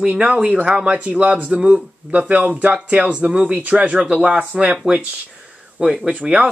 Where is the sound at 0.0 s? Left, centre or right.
Right.